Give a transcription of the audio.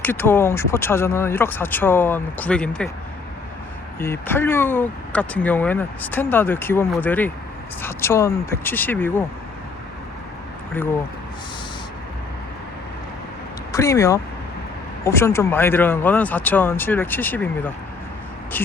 기통 슈퍼차저는 1억 4,900인데 이 86 같은 경우에는 standard 기본 모델이 4,170이고 그리고 프리미엄 옵션 좀 많이 들어간 거는 4,770입니다.